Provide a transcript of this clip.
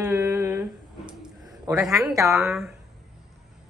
Bộ tay thắng cho.